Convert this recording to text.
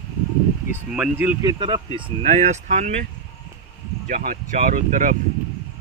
इस मंजिल के तरफ, इस नए स्थान में, जहां चारों तरफ।